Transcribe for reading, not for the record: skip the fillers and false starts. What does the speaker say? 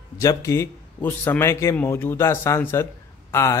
जबकि उस समय के मौजूदा सांसद आर.